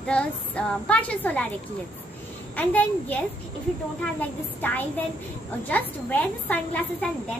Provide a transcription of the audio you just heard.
The partial solar eclipse. And then yes, if you don't have like the style, then just wear the sunglasses and then